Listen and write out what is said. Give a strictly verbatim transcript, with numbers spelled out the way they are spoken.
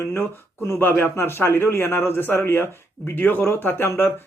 অন্য কোনোভাবে আপনার শালিরও লিয়া না রজেসারও লিয়া ভিডিও করো, তাতে আমরা।